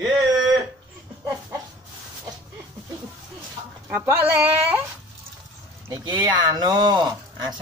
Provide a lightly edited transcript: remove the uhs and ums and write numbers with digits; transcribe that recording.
Nggih. Apa le? Niki anu.